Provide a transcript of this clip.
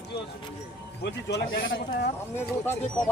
বলছি জলের জায়গাটা কোথায়? আর?